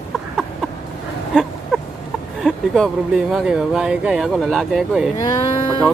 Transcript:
Ikaw problema kay babae ka eh. Ako lalaki ako eh. Ah. Pagka